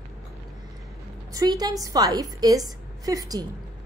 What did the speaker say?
3 times 5 is 15.